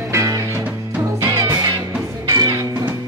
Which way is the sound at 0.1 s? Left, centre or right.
Right.